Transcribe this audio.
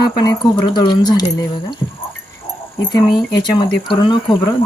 पूर्णपणे खोबरं दळून झालेलं आहे बघा. इथे मी याच्यामध्ये पूर्ण खोबरं.